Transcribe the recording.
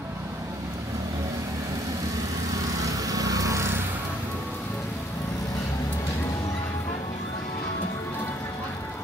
(no speech)